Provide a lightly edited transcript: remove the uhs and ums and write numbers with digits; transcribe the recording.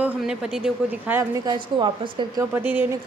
हमने पतिदेव को दिखाया, हमने कहा इसको वापस करके, और पतिदेव ने।